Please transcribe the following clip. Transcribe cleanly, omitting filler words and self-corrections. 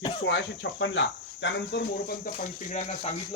ही 1656ला. त्यानंतर मोरोपंत पिंगळ्यांना सांगितलं.